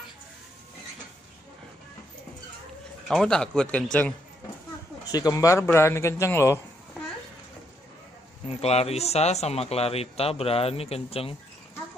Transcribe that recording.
Kamu takut kenceng? Takut. Si kembar berani kenceng loh. Hah? Clarissa sama Clarita berani kenceng.